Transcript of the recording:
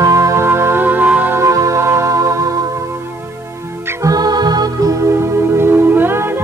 Aku.